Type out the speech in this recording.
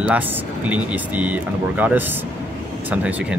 Last link is the Anurogadass. Sometimes you can